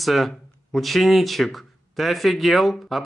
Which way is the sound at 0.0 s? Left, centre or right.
Centre.